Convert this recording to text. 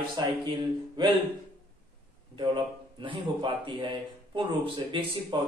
Cycle well develop नहीं हो पाती है, पूर्ण रूप से विकसित।